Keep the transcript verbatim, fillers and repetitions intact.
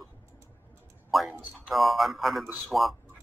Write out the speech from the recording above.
Plains. Oh, I'm, I'm in the swamp.